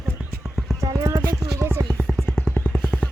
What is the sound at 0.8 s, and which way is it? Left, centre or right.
Clip-clop, right.